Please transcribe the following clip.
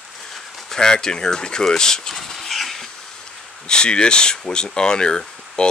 Packed in here because you see this wasn't on there all.